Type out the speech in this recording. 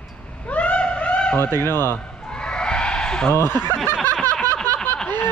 Oh, tignan mo. Oh.